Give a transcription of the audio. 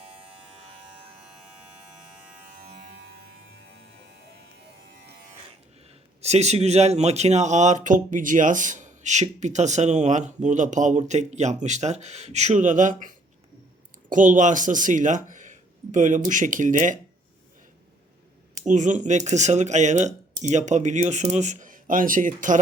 Sesi güzel, makine ağır, tok bir cihaz. Şık bir tasarım var. Burada PowerTech yapmışlar. Şurada da kol vasıtasıyla böyle bu şekilde uzun ve kısalık ayarı yapabiliyorsunuz. Aynı şekilde.